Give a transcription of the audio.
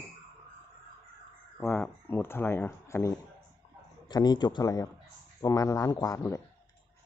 ว่าหมดเท่าไหร่อ่ะคันนี้จบเท่าไหร่ครับประมาณล้านกว่านั่นแหละ